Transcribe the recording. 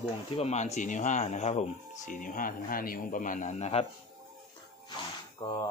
บ่วงที่ประมาณ4นิ้ว5นะครับผม4นิ้ว5ถึง5นิ้วประมาณนั้นนะครับ ก็